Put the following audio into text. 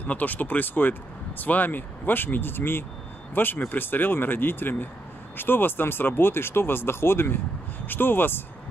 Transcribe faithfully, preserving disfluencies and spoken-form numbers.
На то, что происходит с вами, вашими детьми, вашими престарелыми родителями, что у вас там с работой, что у вас с доходами, что у вас.